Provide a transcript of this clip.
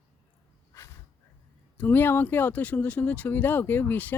তুমি আমাকে অত সুন্দর সুন্দর ছবি দাও, কেউ বিশ্বাস।